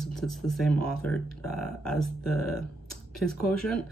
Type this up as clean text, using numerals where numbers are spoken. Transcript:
Since it's the same author as the Kiss Quotient.